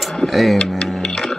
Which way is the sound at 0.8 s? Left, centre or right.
Centre.